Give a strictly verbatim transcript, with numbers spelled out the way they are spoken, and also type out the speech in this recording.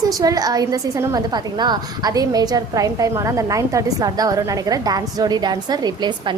Usual இந்த சீசனும் வந்து பார்த்தீங்கன்னா அதே major prime time ஆனால் அந்த nine thirty slot தான் வரும்னு நினைக்கிறேன். டான்ஸ் ஜோடி டான்ஸர் ரீப்ளேஸ் பண்ணி.